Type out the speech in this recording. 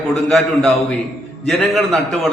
കൊടുങ്കാറ്റുണ്ടാവുകയും ജനങ്ങൾ.